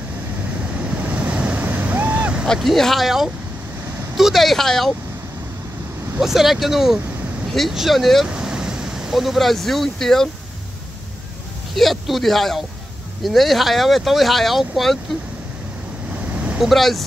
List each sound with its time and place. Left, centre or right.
0.7 s waves: centre
2.4 s speech: centre
6.2 s speech: centre
8.3 s speech: centre
11.7 s speech: centre
16.3 s vehicle: centre
16.6 s speech: centre